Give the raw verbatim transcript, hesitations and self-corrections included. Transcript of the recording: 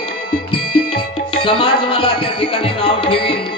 समाज मला त्या ठिकाणी नाव ठेवील.